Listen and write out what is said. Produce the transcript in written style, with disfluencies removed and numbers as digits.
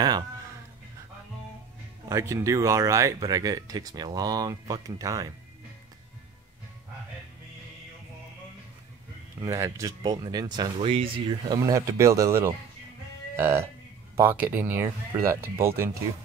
Now, I can do all right, but it takes me a long fucking time. And that just bolting it in sounds way easier. I'm going to have to build a little pocket in here for that to bolt into.